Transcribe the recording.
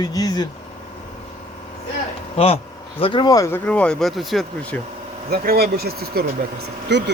Дизель. А, закриваю, закриваю, бо я тут світ включив. Закривай, бо щас цю сторону буде красити. Тут.